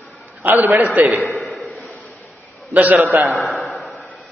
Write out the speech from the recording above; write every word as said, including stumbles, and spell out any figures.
ಆದರೂ ಬೆಳೆಸ್ತೇವೆ. ದಶರಥ.